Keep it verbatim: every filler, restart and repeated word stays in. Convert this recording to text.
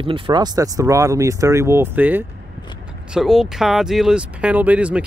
For us, that's the Rydalmere Ferry Wharf there. So all car dealers, panel beaters, mechanics.